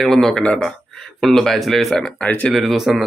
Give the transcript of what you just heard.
നിങ്ങളൊന്നും നോക്കണ്ട കേട്ടോ, ഫുള്ള് ബാച്ചിലേഴ്സാണ്. ആഴ്ചയിൽ ഒരു ദിവസം.